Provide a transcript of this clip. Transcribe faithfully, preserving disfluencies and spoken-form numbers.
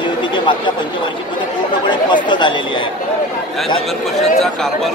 होती, जे मागच्या पंचवार्षिकमध्ये पूर्णपणे फस्त झालेली आहे. या नगर परिषदचा कारभार.